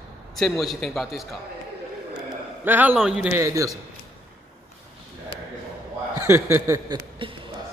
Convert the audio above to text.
Tell me what you think about this car. Man, how long you done had this one?